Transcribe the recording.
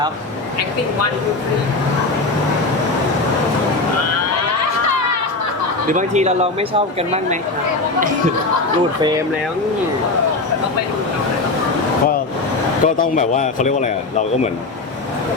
Acting one two three. หรือบางทีเราลองไม่ชอบกันบ้างไหมครับ หลุดเฟรมแล้ว ต้องไปดูเนาะ ก็ต้องแบบว่าเขาเรียกว่าอะไรอะเราก็เหมือน